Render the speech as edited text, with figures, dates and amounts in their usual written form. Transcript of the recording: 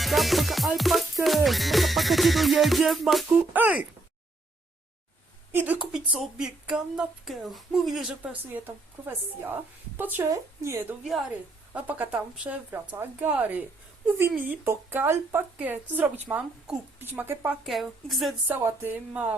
Paka alpakę, maka paka cię dojedzie w maku, ej! Idę kupić sobie kanapkę. Mówili, że pasuje tam profesja. Patrzę, nie do wiary. Alpaka tam przewraca gary. Mówi mi, poka alpakę. Co zrobić mam? Kupić makę pakę. XZ sałaty ma.